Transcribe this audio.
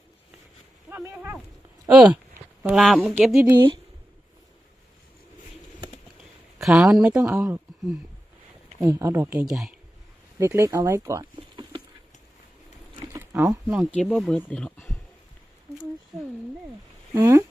เออ ลามาเก็บดีๆ ขามันไม่ต้องเอาหรอก เออ เอาดอกใหญ่ๆ เล็กๆ เอาไว้ก่อน เอา น้องเก็บบ่เบิดเดี๋ยวหรอก